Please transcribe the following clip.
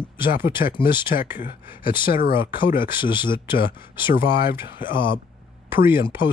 Zapotec, Miztec, etc. codexes that survived pre and post